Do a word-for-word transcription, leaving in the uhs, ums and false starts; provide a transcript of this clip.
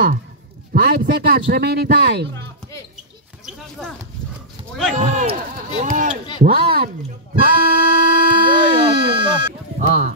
Five seconds remaining time. One. Time. Oh.